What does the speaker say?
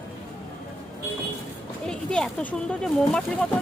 এই যে এত সুন্দর যে মৌমাছির মতন।